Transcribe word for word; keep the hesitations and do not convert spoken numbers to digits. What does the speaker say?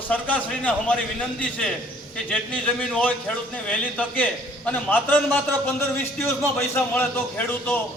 સરકારશ્રીને અમારી વિનંતી છે કે જેટલી જમીન હોય ખેડૂતને વહેલી તકે અને માત્ર ને માત્ર પંદર વીસ દિવસમાં પૈસા મળે તો ખેડૂતો.